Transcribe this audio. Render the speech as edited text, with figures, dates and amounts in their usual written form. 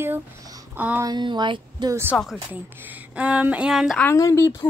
On like the soccer thing. And I'm gonna be playing.